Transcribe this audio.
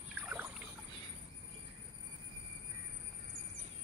(no speech)